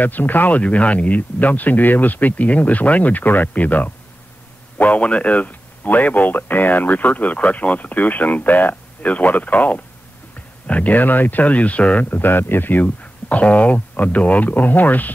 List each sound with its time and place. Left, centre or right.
0.0 s speech: left